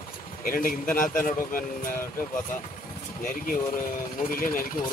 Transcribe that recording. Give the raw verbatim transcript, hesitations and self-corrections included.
இரண்டு இந்த நாற்றை நடுவோம்னு பார்த்தோம். நெருக்கி ஒரு மூடியிலே நெருக்கி ஒரு.